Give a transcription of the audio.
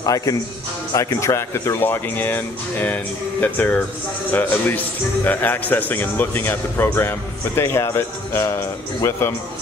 I can track that they're logging in and that they're at least accessing and looking at the program, but they have it with them.